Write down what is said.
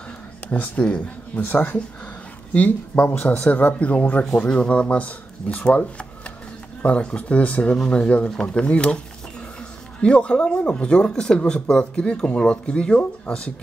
Este mensaje. Y vamos a hacer rápido un recorrido nada más visual para que ustedes se den una idea del contenido. Y ojalá, bueno, pues yo creo que este libro se puede adquirir como lo adquirí yo, así que.